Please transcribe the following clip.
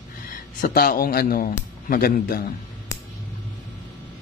Sa taong ano, maganda.